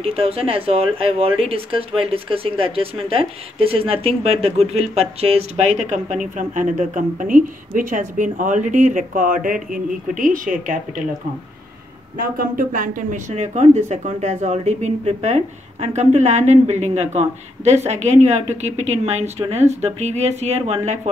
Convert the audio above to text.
20,000, as all I've already discussed while discussing the adjustment, that this is nothing but the goodwill purchased by the company from another company, which has been already recorded in equity share capital account. Now come to plant and machinery account. This account has already been prepared. And come to land and building account. This again you have to keep it in mind, students. The previous year 1,40,000.